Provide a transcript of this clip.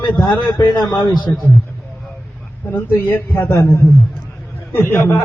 ધારો એ પરિણામ આવી શકે, પરંતુ એક થતા નથી.